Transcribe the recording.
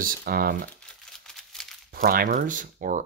Primers or